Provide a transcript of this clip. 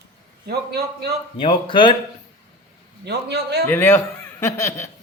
ยก ยก ยก ยกขึ้น ยก ยกเร็ว เร็วๆ